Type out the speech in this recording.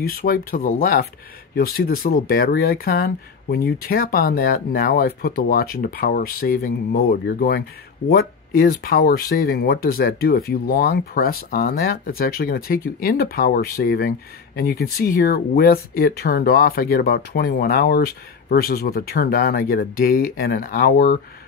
You swipe to the left, you'll see this little battery icon. When you tap on that, now I've put the watch into power saving mode. You're going, what is power saving? What does that do? If you long press on that, it's actually going to take you into power saving. And you can see here with it turned off, I get about 21 hours versus with it turned on, I get a day and an hour.